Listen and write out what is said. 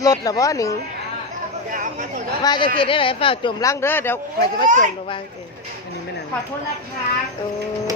รถละบ่หนิง ว่าจังสิได้ไหนเฝ้าจมลังเด้อเดี๋ยวข่อยจะมาจมระวังสิ อันนี้ไม่นาน ขอโทษนะคะ โอ้